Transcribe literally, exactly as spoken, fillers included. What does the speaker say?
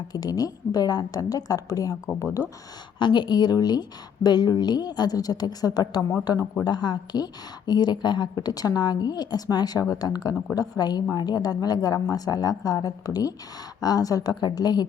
ಹಾಕಿದ್ದೀನಿ. ಬೇಡ ಅಂತಂದರೆ ಖಾರದ ಪುಡಿ ಹಾಕ್ಕೋಬೋದು. ಹಾಗೆ ಈರುಳ್ಳಿ, ಬೆಳ್ಳುಳ್ಳಿ, ಅದ್ರ ಜೊತೆಗೆ ಸ್ವಲ್ಪ ಟೊಮೊಟೊನೂ ಕೂಡ ಹಾಕಿ, ಹೀರೆಕಾಯಿ ಹಾಕಿಬಿಟ್ಟು ಚೆನ್ನಾಗಿ ಸ್ಮ್ಯಾಶ್ ಆಗೋ ತನಕನೂ ಕೂಡ ಫ್ರೈ ಮಾಡಿ, ಅದಾದಮೇಲೆ ಗರಂ ಮಸಾಲ, ಖಾರದ ಪುಡಿ, ಸ್ವಲ್ಪ ಕಡಲೆ ಹಿಟ್ಟು.